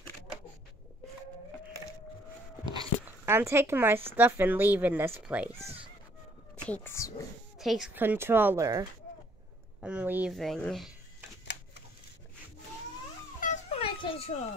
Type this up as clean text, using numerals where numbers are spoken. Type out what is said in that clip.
I'm taking my stuff and leaving this place. Takes controller. I'm leaving. That's my controller.